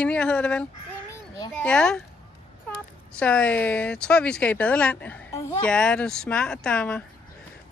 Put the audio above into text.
Hedder det vel? Ja. Ja. Så jeg tror, vi skal i badeland. Ja, du er smart, Dagmar.